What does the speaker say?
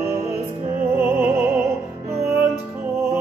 Go and